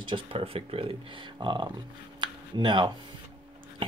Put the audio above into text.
Just perfect, really. Now,